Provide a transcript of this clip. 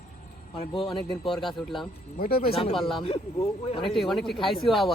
অনেকদিন পর গাছ উঠলাম, জাম পারলাম, অনেকটি অনেকটি খাইছিও আবার।